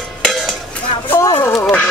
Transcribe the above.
ओहो।